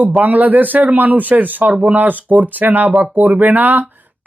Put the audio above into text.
বাংলাদেশের মানুষের সর্বনাশ করছে না বা করবে না।